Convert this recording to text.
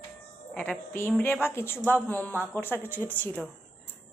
একটা পিঁমড়ে বা কিছু বা মাকড়সা কিছু ছিল।